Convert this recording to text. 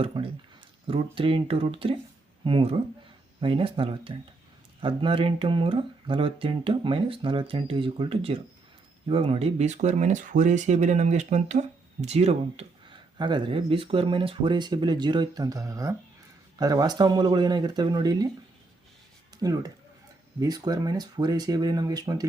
ಬರ್ಕೊಂಡಿದ್ದೀನಿ. Root three into root three ಮೂರು, minus 48. 16 into 3 48, minus 48 is equal to 0. ಇವಾಗ ನೋಡಿ, b square minus four a ಸಿಯ ಬೆಲೆ ನಮಗೆ ಎಷ್ಟು ಬಂತು? ಜೀರೋ ಬಂತು. ಹಾಗಾದರೆ b square minus four a ಸಿಯ ಬೆಲೆ ಜೀರೋ ಇತ್ತಂತಾಗ ಅದರ ವಾಸ್ತವ ಮೂಲಗಳು ಏನಾಗಿರ್ತವೆ ನೋಡಿ ಇಲ್ಲಿ. ಇಲ್ಲಿ ನೋಡಿ, b square minus four a ಸಿಯ ಬೆಲೆ ನಮಗೆ ಎಷ್ಟು ಬಂತು?